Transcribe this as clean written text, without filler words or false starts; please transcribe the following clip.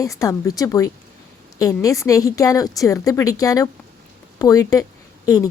സ്തംഭിച്ചു പോയി. എന്നെ സ്നേഹിക്കാനോ ചേർത്ത് പിടിക്കാനോ പോയിട്ട്.